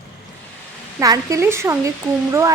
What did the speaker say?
নারকেলের সঙ্গে কুমড়ো।